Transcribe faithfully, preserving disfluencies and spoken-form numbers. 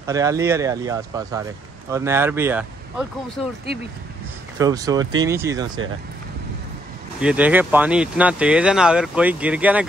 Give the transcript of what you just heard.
हरियाली हरियाली आसपास सारे, और नहर भी है। और खूबसूरती भी। खूबसूरती इन्हीं चीज़ों से है। ये देखे, पानी इतना तेज़ है ना, अगर कोई गिर गया ना।